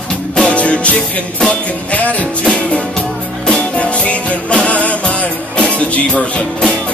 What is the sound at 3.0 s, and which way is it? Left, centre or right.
Music, left.